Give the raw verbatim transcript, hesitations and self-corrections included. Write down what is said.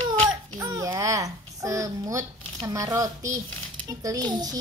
Iya, semut sama roti. Ini kelinci.